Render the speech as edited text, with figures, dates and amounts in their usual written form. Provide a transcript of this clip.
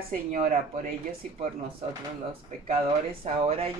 Señora, por ellos y por nosotros los pecadores, ahora y